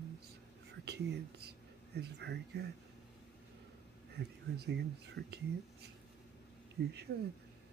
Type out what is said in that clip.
For Kids is very good. Have you Zines for Kids? You should.